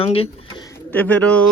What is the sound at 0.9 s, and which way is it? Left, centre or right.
Speech, centre.